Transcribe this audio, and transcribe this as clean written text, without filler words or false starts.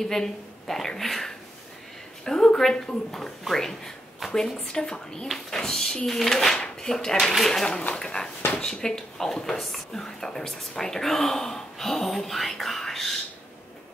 Even better. Oh, green. Gwen Stefani. She picked everything. I don't want to look at that. She picked all of this. Oh, I thought there was a spider. Oh my gosh.